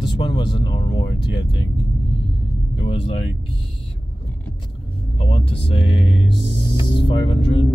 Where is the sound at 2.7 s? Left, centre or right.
Left.